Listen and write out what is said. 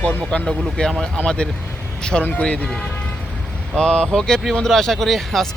কর্মকাণ্ডগুলোকে আমাদের স্মরণ করিয়ে দিবে। ওকে প্রিয় বন্ধুরা, আশা করি আজকে।